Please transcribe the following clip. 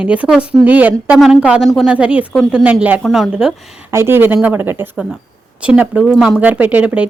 ఇసుక వస్తుంది, ఎంత మనం కాదనుకున్నా సరే ఇసుక ఉంటుందండి, లేకుండా ఉండదు. అయితే ఈ విధంగా వడగట్టేసుకుందాం. చిన్నప్పుడు మా అమ్మగారు పెట్టేటప్పుడు అయితే